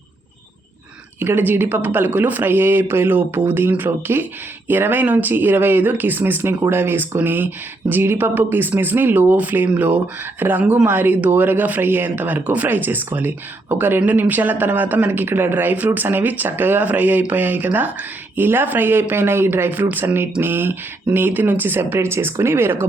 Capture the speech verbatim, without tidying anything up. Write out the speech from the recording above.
ఇక్కడ జీడిపప్పు పలుకులు ఫ్రై అయిపోయేలోపు దీంట్లోకి ఇరవై నుంచి ఇరవై ఐదు కిస్మిస్ని కూడా వేసుకొని జీడిపప్పు కిస్మిస్ని లో ఫ్లేమ్లో రంగు మారి దోరగా ఫ్రై అయ్యేంత వరకు ఫ్రై చేసుకోవాలి. ఒక రెండు నిమిషాల తర్వాత మనకి ఇక్కడ డ్రై ఫ్రూట్స్ అనేవి చక్కగా ఫ్రై అయిపోయాయి కదా. ఇలా ఫ్రై అయిపోయిన ఈ డ్రై ఫ్రూట్స్ అన్నిటిని నేతి నుంచి సెపరేట్ చేసుకుని వేరొక.